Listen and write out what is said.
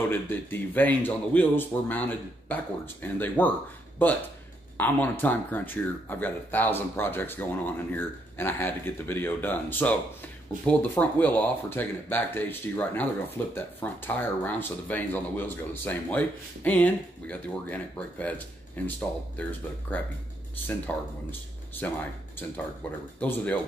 Noted that the vanes on the wheels were mounted backwards, and they were. But I'm on a time crunch here. I've got 1,000 projects going on in here, and I had to get the video done. So we pulled the front wheel off. We're taking it back to HD right now. They're gonna flip that front tire around so the vanes on the wheels go the same way. And we got the organic brake pads installed. There's the crappy Centaur ones, semi-Centaur, whatever. Those are the old